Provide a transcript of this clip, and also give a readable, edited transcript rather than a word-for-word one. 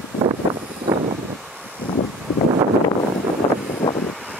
(no speech)